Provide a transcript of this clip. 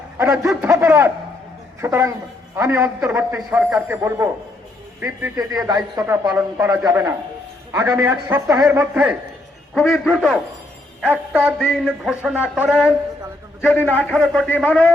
একটা যুদ্ধাপরাধ। সুতরাং আমি অন্তর্বর্তী সরকারকে বলবো, বিবৃতি দিয়ে দায়িত্বটা পালন করা যাবে না। আগামী এক সপ্তাহের মধ্যে খুবই দ্রুত একটা দিন ঘোষণা করেন, যেদিন 18 কোটি মানুষ।